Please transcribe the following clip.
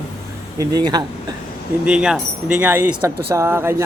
Hindi nga i-start to sa kanya.